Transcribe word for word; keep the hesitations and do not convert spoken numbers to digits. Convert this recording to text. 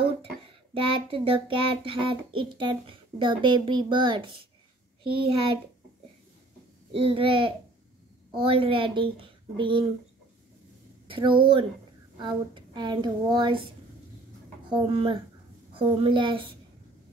That the cat had eaten the baby birds. He had already been thrown out and was home, homeless.